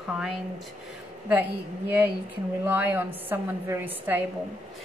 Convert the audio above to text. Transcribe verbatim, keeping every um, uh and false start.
Kind, that you, yeah, you can rely on, someone very stable.